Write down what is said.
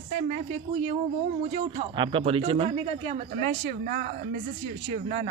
मैं फेंकूं, ये हूँ वो हूँ, मुझे उठाओ। आपका परिचय मैम? उठाने का क्या मतलब? मैं शिवना, मिसेस शिवना।